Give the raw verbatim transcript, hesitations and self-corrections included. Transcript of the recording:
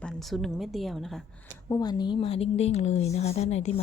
ปันศูนย์หนึ่งเม็ดเดียวนะคะ เมื่อวานนี้มาเด้งๆเลยนะคะด้านในที่มา